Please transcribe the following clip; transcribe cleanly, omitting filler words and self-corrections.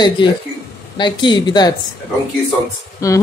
Again. Na key be that. I don kill something.